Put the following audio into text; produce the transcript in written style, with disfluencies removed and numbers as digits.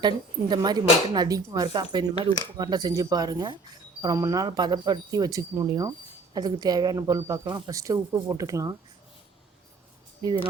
இந்த மாதிரி மட்டன் அதிகமாக இருக்குது. அப்போ இந்த மாதிரி உப்பு காண்டம் செஞ்சு பாருங்கள், ரொம்ப நாள் பதப்படுத்தி வச்சுக்க முடியும். அதுக்கு தேவையான பொருள் பார்க்கலாம். ஃபஸ்ட்டு உப்பு போட்டுக்கலாம். இது.